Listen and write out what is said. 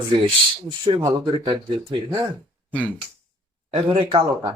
জিনিস অবশ্যই ভালো করে টাইট দিতে হয়, হ্যাঁ। এবারে কালোটা।